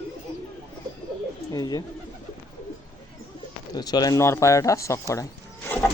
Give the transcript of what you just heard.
এই যে, তো চলেন নর পায়রাটা শখ করাই।